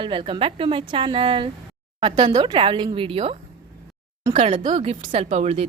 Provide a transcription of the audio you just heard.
Welcome back to my channel. ಮತ್ತೊಂದು travelling video. ನಾಮಕರಣದ್ದು gift ಸ್ವಲ್ಪ ಉಳಿದಿತ್ತು.